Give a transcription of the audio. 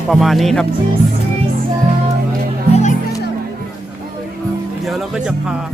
ประมาณนี้ครับ เดี๋ยวเราก็จะพา